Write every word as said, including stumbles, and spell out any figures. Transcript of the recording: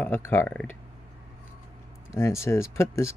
A card. And it says, put this